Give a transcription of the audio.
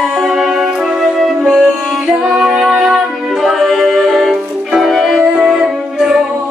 Mirando encuentro.